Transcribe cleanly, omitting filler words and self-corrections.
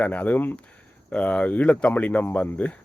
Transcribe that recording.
அதுவும் ஈழத்தமிழினம் வந்து.